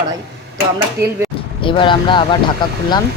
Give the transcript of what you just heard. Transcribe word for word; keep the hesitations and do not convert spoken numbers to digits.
তো আমরা তেল। এবার আমরা আবার ঢাকা খুললাম।